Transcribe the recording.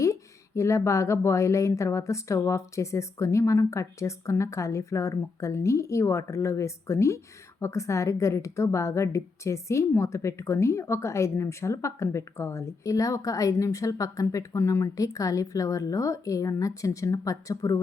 ఇలా బాగా బాయిల్ అయిన తర్వాత స్టవ్ ఆఫ్ చేసేసుకొని మనం కట్ చేసుకున్న కాలీఫ్లవర్ ముక్కల్ని ఈ వాటర్లో వేసుకొని ఒకసారి గరిటెతో బాగా డిప్ చేసి మూత పెట్టుకొని ఒక 5 నిమిషాలు పక్కన పెట్టుకోవాలి. ఇలా ఒక 5 నిమిషాలు పక్కన పెట్టుకున్నామంటే కాలీఫ్లవర్లో ఏమన్నా చిన్న చిన్న పచ్చ పురుగు.